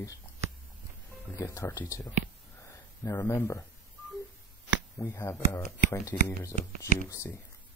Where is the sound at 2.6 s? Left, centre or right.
Left.